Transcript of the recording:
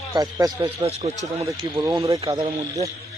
প্যাচ প্যাচ প্যাচ প্যাচ করছে। তোমাদের কি বলবো বন্ধুরা, এই কাদার মধ্যে।